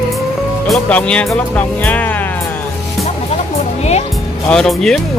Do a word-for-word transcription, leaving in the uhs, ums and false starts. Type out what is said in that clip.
Có lóc đồng nha, có lóc đồng nha. Lóc này có lóc mua đồ nhím. Ờ, đồ nhím.